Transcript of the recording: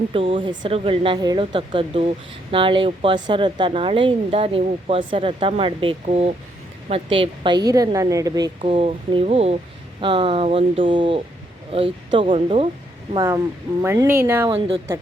8 ಹೆಸರುಗಳನ್ನ ಹೇಳತಕ್ಕದ್ದು. ನಾಳೆ ಉಪವಾಸ ವ್ರತ, ನಾಳೆಯಿಂದ ನೀವು ಉಪವಾಸ ವ್ರತ ಮಾಡಬೇಕು. ಮತ್ತು ಪೈರನ್ನು ನೆಡಬೇಕು. ನೀವು ಒಂದು ಇದು ತಗೊಂಡು ಮಣ್ಣಿನ ಒಂದು.